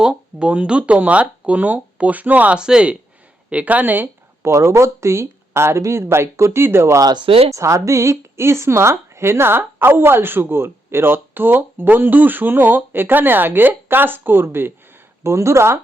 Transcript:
বন্ধু, তোমার কোনো প্রশ্ন আছে? এখানে পরবর্তী আরবি বাক্যটি দেওয়া আছে, সাদিক ইসমা হেনা আউয়াল সুগল। এর অর্থ বন্ধু শুনো, এখানে আগে কাজ করবে। বন্ধুরা।